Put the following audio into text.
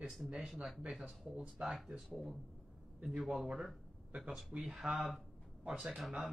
It's the nation that basically holds back this whole the New World Order, because we have our Second Amendment.